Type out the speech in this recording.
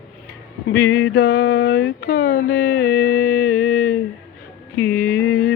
বিদায় কালে কি।